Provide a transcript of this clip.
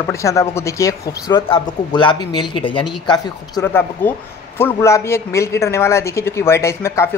बड़े शानदार आपको देखिए खूबसूरत आप लोग को गुलाबी मेल किट है, यानी कि काफ़ी खूबसूरत आपको फुल गुलाबी एक मेल किट रहने वाला है। देखिए जो कि व्हाइट आइस में काफ़ी।